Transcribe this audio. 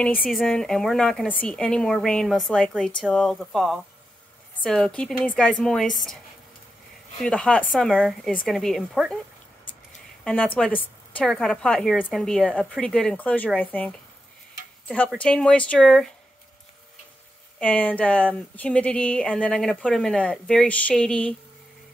Rainy season, and we're not going to see any more rain most likely till the fall. So keeping these guys moist through the hot summer is going to be important. And that's why this terracotta pot here is going to be a pretty good enclosure, I think, to help retain moisture and humidity. And then I'm going to put them in a very shady